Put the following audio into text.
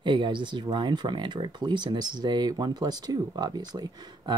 Hey guys, this is Ryan from Android Police, and this is a OnePlus 2, obviously.